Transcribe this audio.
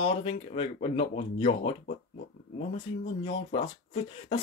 I think. Not 1 yard. What am I saying 1 yard for? That's